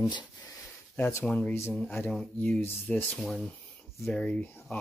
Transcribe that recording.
That's one reason I don't use this one very